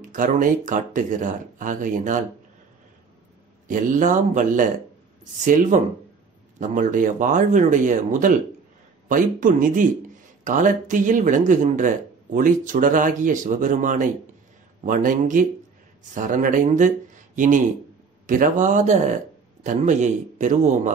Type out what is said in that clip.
கருணை காட்டுகிறார். ஆகையினால் எல்லாம் வல்ல செல்வம் நம்மளுடைய வாழ்வினுடைய முதல் வைப்பு நிதி காலத்தியில் விளங்குகின்ற ஒளிச்சுடராகிய சிவபெருமானை வணங்கி சரணடைந்து இனி பிறவாத தன்மையை பெறுவோமா.